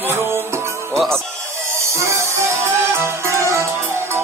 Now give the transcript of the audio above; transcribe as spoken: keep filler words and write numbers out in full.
وقف.